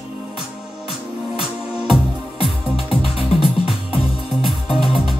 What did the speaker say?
(no speech)